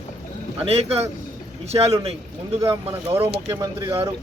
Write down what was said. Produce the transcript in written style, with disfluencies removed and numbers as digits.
అనేక విషయాలు ఉన్నాయి. ముందుగా మన గౌరవ ముఖ్యమంత్రి గారు.